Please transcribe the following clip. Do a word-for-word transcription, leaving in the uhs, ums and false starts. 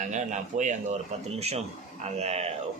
நான் போய் அங்கே ஒரு பத்து நிமிஷம் அங்கே.